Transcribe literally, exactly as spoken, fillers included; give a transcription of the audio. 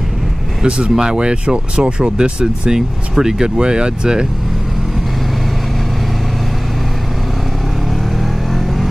This is my way of social distancing. It's a pretty good way, I'd say.